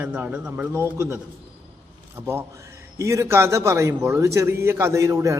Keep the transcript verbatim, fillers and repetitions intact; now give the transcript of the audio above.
എന്നാണ് നമ്മൾ നോക്കുന്നത്. അപ്പോൾ ഈ ഒരു കഥ പറയുമ്പോൾ ഒരു ചെറിയ കഥയിലൂടെയാണ്.